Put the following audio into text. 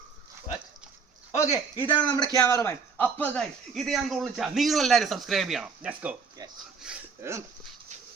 Okay, ഇതാണ് നമ്മുടെ cameraman. അപ്പൊ ഗൈസ്, ഇത് ഞാൻ കൊള്ളിച്ചാ നിങ്ങളെല്ലാവരും സബ്സ്ക്രൈബ് ചെയ്യണം. Let's go.